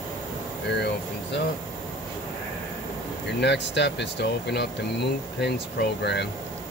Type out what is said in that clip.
There it opens up. Your next step is to open up the Movepins program.